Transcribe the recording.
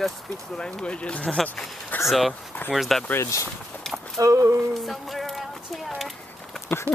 Just speaks the languages. So, where's that bridge? Oh. Somewhere around here.